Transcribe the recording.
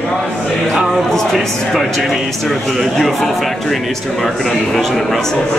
This piece is by Jamie Easter at the UFO Factory in Eastern Market on Division in Russell.